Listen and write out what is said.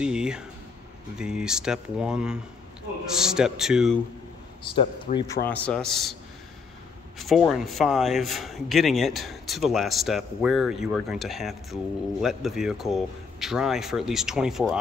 See the step 1, step 2, step 3 process, 4 and 5, getting it to the last step where you are going to have to let the vehicle dry for at least 24